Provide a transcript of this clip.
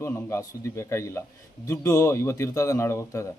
ನಮ್ಗೆ ಆ ಸುದ್ದಿ ಬೇಕಾಗಿಲ್ಲ. ದುಡ್ಡು ಇವತ್ತು ಇರ್ತದೆ, ನಾಳೆ ಹೋಗ್ತದೆ.